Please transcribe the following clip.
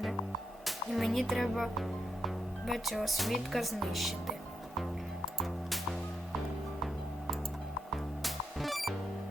І мені треба цього свідка знищити.